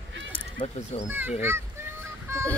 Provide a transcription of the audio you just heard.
ما تلزقهم كثير هيك.